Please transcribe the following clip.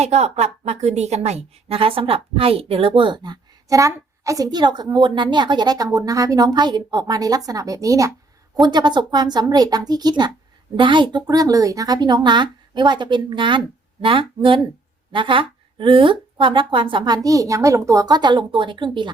ก็กลับมาคืนดีกันใหม่นะคะสำหรับไพ่ The Lover นะฉะนั้นไอ้สิ่งที่เรากังวลนั้นเนี่ยก็อย่าได้กังวลนะคะ พี่น้องไพ่ออกมาในลักษณะแบบนี้เนี่ย คุณจะประสบความสำเร็จดังที่คิดเนี่ยได้ทุกเรื่องเลยนะคะ พี่น้องนะ ไม่ว่าจะเป็นงานนะ เงินนะคะ หรือความรักความสัมพันธ์ที่ยังไม่ลงตัวก็จะลงตัวในครึ่งปีหลัง